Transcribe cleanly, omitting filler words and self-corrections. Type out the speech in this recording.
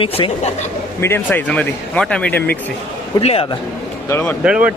Mix आहे, medium साईजमध्ये, मोठा मीडियम मिक्स आहे. कुठले आहे दादा? दळवट. दळवट.